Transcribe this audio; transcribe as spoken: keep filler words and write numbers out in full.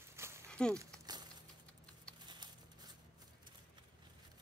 Hmm.